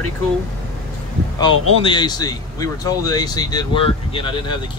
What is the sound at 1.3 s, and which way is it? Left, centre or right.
Speech, centre.